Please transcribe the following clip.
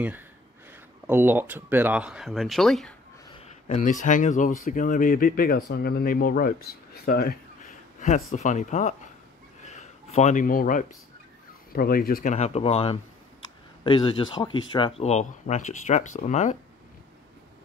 A lot better eventually. And this hanger's obviously going to be a bit bigger, so I'm going to need more ropes. So that's the funny part. Finding more ropes. Probably just going to have to buy them. These are just hockey straps, well, ratchet straps at the moment.